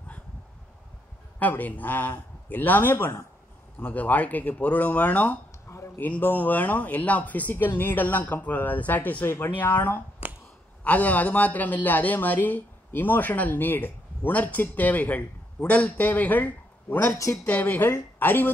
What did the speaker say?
அப்படின்னா எல்லாமே பண்ணணும். நமக்கு வாழ்க்கைக்கு பொருளும் வேணும், இன்பமும் வேணும், எல்லாம் ஃபிசிக்கல் நீடெல்லாம் சாட்டிஸ்ஃபை பண்ணி ஆகணும். அது மாத்திரம் இல்லை, அதே மாதிரி இமோஷனல் நீடு, உணர்ச்சி தேவைகள், உடல் தேவைகள், உணர்ச்சி தேவைகள், அறிவு.